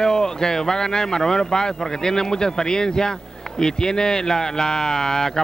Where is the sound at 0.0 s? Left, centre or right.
Left.